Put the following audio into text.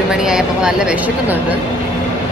മണിയായപ്പോൾ നല്ല വിശക്കുന്നുണ്ട്.